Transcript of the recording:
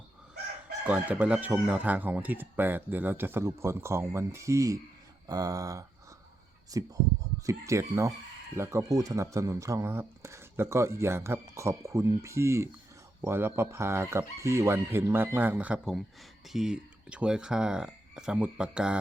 ก่อนจะไปรับชมแนวทางของวันที่ 18 เดี๋ยวเราจะสรุปผลของวันที่10 17 เนาะแล้วก็ผู้สนับสนุนช่องนะครับ แล้วก็อีกอย่างครับขอบคุณพี่วรประภากับพี่วันเพ็ญมากๆนะครับผมที่ช่วยค่าสมุดปากกา